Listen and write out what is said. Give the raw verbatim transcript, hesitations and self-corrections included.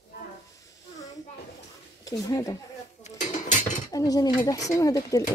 كاين هذا، أنا جاني هذا أحسن من هذاك ديال.